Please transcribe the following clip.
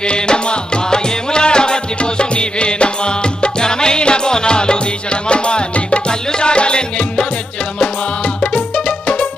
నీవేనమ్మా, మా ఏములాడ బద్ది పోసు నీవేనమ్మా. ఘనమైన బోనాలు తీసడమమ్మా, నీకు కళ్ళు శాఖలెన్నెన్నో తెచ్చడమమ్మా.